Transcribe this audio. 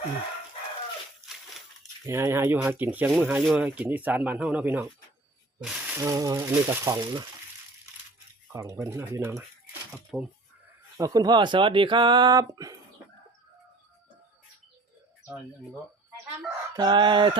หาอยู่หากินเคียงมือ หาอยู่หากินอีสานบ้านเฮาเนาะพี่น้อง อันนี้ก็ของเนาะ ของเพิ่นเนาะพี่น้องเนาะ ครับผม คุณพ่อสวัสดีครับ อันนี้ก็ ถ่าย